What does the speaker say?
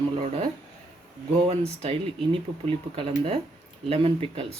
நம்மளோட கோவன் ஸ்டைல் இனிப்பு புளிப்பு கலந்த லெமன் பிக்கல்.